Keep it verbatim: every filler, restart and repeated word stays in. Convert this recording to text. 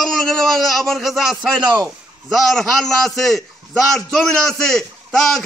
আমার কাছে আশ্রয় নাও। যার হাল্লা আছে, যার জমিন আছে, তা।